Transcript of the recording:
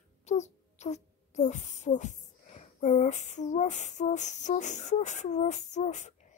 Ruff, ruff, ruff, ruff. Ruff, ruff, ruff, ruff, ruff, ruff, ruff.